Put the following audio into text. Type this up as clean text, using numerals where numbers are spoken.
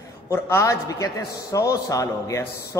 और आज भी कहते हैं 100 साल हो गया, 100।